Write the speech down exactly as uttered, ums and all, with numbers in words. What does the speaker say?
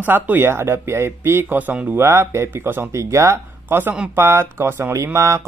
satu ya, ada P I P nol dua, P I P nol tiga, nol empat, nol lima,